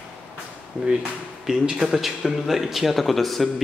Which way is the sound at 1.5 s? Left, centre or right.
Centre.